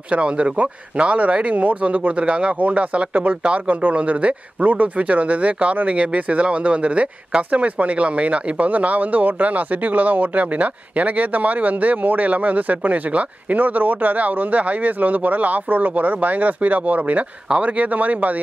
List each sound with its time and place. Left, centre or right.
0.1 s speech: right